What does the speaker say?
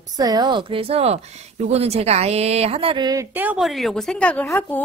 없어요. 그래서 요거는 제가 아예 하나를 떼어버리려고 생각을 하고.